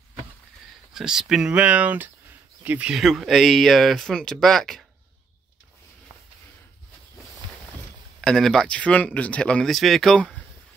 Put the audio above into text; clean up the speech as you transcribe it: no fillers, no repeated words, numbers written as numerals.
So spin round, give you a front to back, and then the back to front. Doesn't take long in this vehicle.